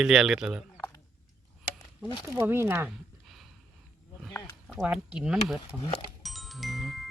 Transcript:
เลียเลือดแล้ว มันคือบ่มีน้ำผักหวานกินมันเบิดของ